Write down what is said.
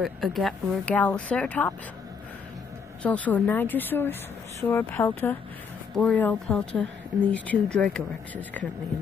Regaliceratops. There's also a Nigersaurus, Sauropelta, Borealopelta, and these two Dracorexes currently in